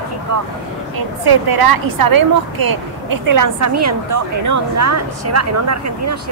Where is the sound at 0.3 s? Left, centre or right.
Right.